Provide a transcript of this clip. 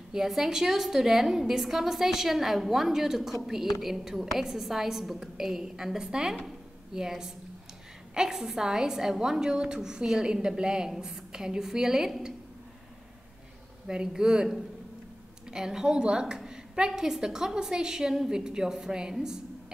Yeah, thank you, student. This conversation, I want you to copy it into exercise book A. Understand? Yes. Exercise, I want you to fill in the blanks. Can you feel it? Very good. And homework, practice the conversation with your friends.